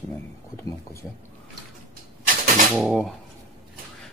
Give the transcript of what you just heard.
보시면 코드만 거죠. 그리고.